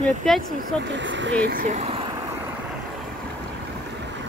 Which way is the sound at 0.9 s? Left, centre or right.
Right.